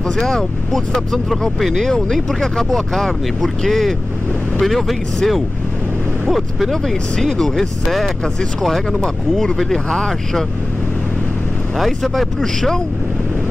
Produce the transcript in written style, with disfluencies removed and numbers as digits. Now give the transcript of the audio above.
Assim, ah, putz, tá precisando trocar o pneu, nem porque acabou a carne, porque o pneu venceu. Putz, pneu vencido, resseca, se escorrega numa curva, ele racha. Aí você vai pro chão.